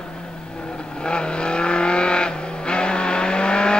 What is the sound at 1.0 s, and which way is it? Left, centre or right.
Vehicle, left.